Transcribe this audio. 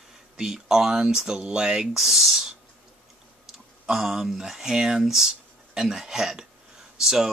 The arms, the legs, the hands, and the head. So